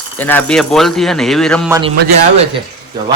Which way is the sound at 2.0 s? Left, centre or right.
Right.